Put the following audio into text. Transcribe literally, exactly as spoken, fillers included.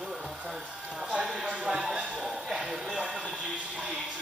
Yeah, live for the juicy.